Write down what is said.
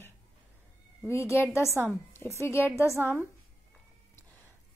We get the sum. If we get the sum,